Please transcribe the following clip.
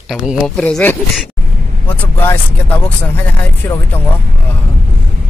Tabuk mo present. What's up guys, hingke tabuk chwng haino hai phirogwi tongo.